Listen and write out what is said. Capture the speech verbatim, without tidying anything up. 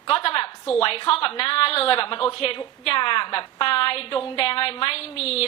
ก็จะแบบสวยเข้ากับหน้าเลยแบบมันโอเคทุกอย่างแบบปลายดงแดงอะไรไม่มี